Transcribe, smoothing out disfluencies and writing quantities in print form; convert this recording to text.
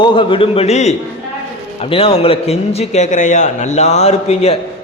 போக விடும்படி. அப்படின்னா உங்களை கெஞ்சி கேட்குறையா, நல்லா இருப்பீங்க.